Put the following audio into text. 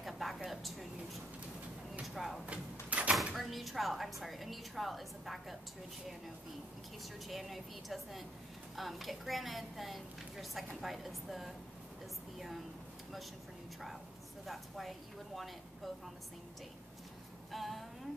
A backup to a new trial. Or new trial, I'm sorry, a new trial is a backup to a JNOV. In case your JNOV doesn't get granted, then your second bite is the motion for new trial. So that's why you would want it both on the same date.